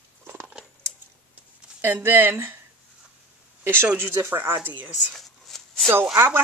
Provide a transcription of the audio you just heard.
And then it showed you different ideas. So I would